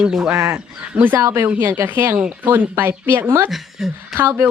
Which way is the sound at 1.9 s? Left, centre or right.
Right.